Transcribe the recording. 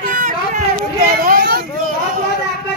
Block प्रमुख हैं। बहुत बहुत आपका।